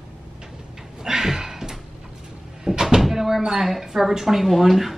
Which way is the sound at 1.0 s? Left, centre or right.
Centre.